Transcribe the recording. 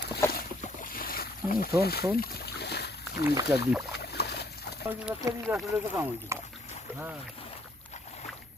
থুন থুন। 4 দিন। কেজি আসলে তো কাম হয়েছে। হ্যাঁ।